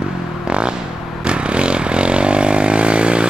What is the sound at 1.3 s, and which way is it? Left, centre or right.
Vehicle, right.